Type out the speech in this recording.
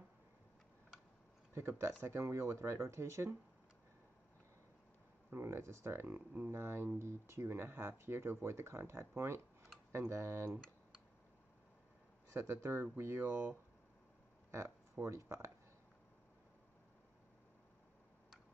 Pick up that second wheel with right rotation. I'm going to just start at 92.5 here to avoid the contact point, and then set the third wheel at 45.